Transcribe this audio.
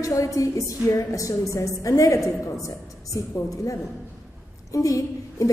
Spirituality is here, as Schelling says, a negative concept. See quote 11. Indeed, in the